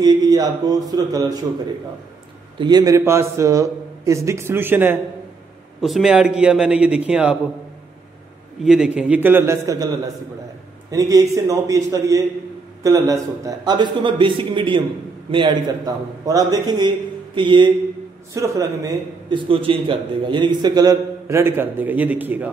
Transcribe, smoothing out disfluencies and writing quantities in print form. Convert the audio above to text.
कि ये आपको सुर्ख कलर शो करेगा। तो ये मेरे पास एसिडिक सोल्यूशन है, उसमें ऐड किया मैंने। ये देखें आप, ये देखें, ये कलरलेस का कलरलेस ही पड़ा है, यानी कि 1 से 9 pH तक ये कलरलेस होता है। अब इसको मैं बेसिक मीडियम में ऐड करता हूँ और आप देखेंगे कि ये सुर्ख रंग में इसको चेंज कर देगा, यानी कि इसका कलर रेड कर देगा। ये देखिएगा।